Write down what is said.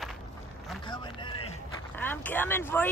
I'm coming, Daddy. I'm coming for